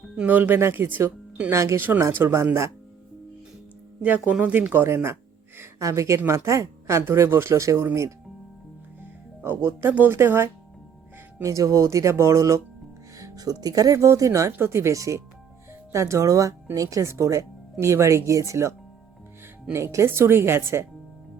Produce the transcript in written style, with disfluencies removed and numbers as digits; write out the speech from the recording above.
বলবে না কিছু, নাগেশও নাচর বান্দা, যা কোনোদিন করে না। আবেগের মাথায় হাত ধরে বসলো সে উর্মির। অগত্যা বলতে হয়, মেজ বৌদিরা বড় লোক, সত্যিকারের বৌদি নয়, প্রতিবেশী। তার জড়োয়া নেকলেস পরে বিয়ে বাড়ি গিয়েছিল, নেকলেস চুরি গেছে।